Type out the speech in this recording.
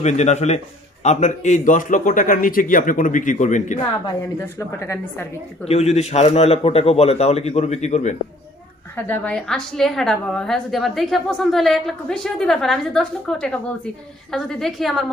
যে আসলে আপনার এই 10 লক্ষ টাকার নিচে কি আপনি কোনো বিক্রি করবেন কিনা? না ভাই, আমি 10 লক্ষ টাকার নিচে আর বিক্রি করব। কেউ যদি 9.5 লক্ষ টাকাও বলে তাহলে কি গরু বিক্রি করবেন? হ্যাঁ ভাই, আসলে হ্যাঁ বাবা, হ্যাঁ যদি আমার দেখে পছন্দ হলে 1 লক্ষ বেশিও দিবার পারে। আমি যে 10 লক্ষ টাকা বলছি, হ্যাঁ যদি দেখি আমার।